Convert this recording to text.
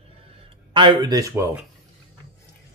Out of this world.